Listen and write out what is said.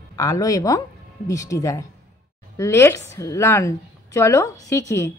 আলো এবং বৃষ্টি দেয়। Let's learn, চলো শিখি।